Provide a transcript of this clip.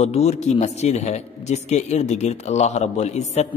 वो दूर की मस्जिद है जिसके इर्द गिर्द अल्लाह रब्बुल इज़्ज़त।